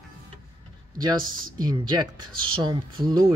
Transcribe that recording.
Just inject some fluid.